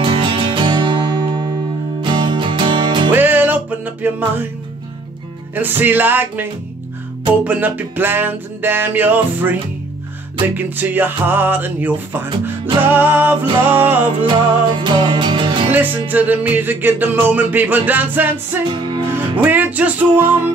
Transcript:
Well, open up your mind and see like me. Open up your plans and damn, you're free. Look into your heart and you'll find love, love, love, love. Listen to the music at the moment, people dance and sing. We're just one.